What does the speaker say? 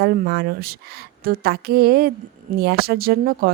মানুষ। তো তাকে নিয়ে আসার জন্য।